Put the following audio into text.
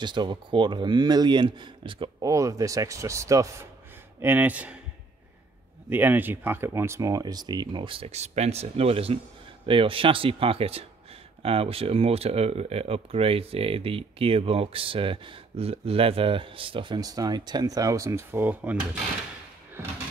Just over 250,000. It's got all of this extra stuff in it. The energy packet, once more, is the most expensive. No, it isn't. The chassis packet, which is a motor upgrade, the gearbox, leather stuff inside, 10,400.